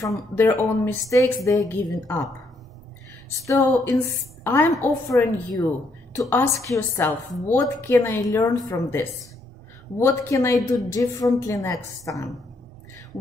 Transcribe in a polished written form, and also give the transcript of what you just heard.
From their own mistakes, they're giving up. So I'm offering you to ask yourself, what can I learn from this? What can I do differently next time?